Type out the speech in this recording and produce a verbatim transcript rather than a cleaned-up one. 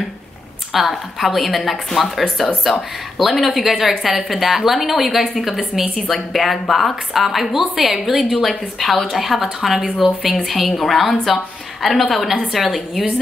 Uh, probably in the next month or so. So let me know if you guys are excited for that. Let me know what you guys think of this Macy's like bag box. Um, I will say I really do like this pouch. I have a ton of these little things hanging around, so I don't know if I would necessarily use